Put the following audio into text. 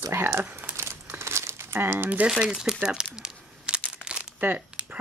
Do I have? And this I just picked up that.